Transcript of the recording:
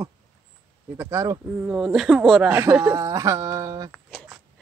Sí está caro. No, no es moral.